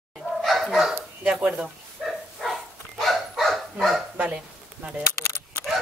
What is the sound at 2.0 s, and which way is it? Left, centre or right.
Dog, centre.